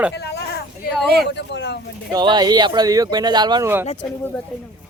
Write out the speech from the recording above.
તો હવે એ આપણા વિવેકભાઈને જ આલવાનું હોય.